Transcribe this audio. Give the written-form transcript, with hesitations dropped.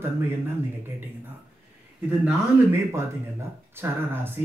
தன்மை என்னன்னு நீங்கள் கேட்டிங்கன்னா, இது நாலுமே பார்த்தீங்கன்னா சரராசி.